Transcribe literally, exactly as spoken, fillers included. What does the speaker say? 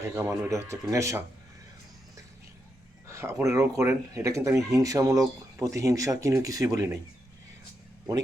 কামানো, এটা হচ্ছে একটা নেশা। আপনারাও করেন, এটা কিন্তু আমি হিংসামূলক প্রতিহিংসা কোনো কিছুই বলি নাই। অনেক।